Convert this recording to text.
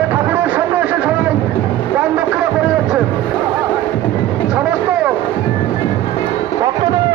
ঠাকুরের সামনে এসে সবাই দান দক্ষিণা করে যাচ্ছে। সমস্ত ভক্তদের।